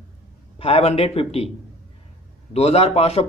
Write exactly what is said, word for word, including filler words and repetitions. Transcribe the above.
Five hundred fifty, दो हज़ार पाँच सौ।